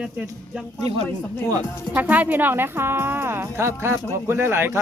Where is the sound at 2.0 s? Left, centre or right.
Right.